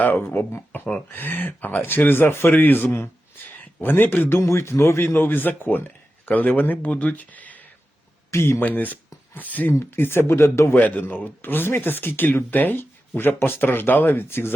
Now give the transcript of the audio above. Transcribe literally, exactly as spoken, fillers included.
Через аферизм. Вони придумують нові й нові закони. Коли вони будуть піймані, і це буде доведено. Розумієте, скільки людей вже постраждало від цих.